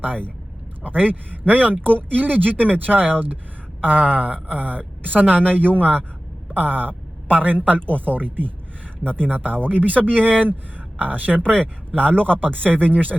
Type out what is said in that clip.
Okay? Ngayon, kung illegitimate child, sa nanay yung parental authority na tinatawag. Ibig sabihin, syempre, lalo kapag 7 years and